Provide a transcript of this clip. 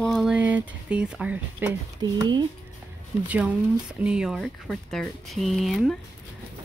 Wallet, these are 50. Jones, New York for 13.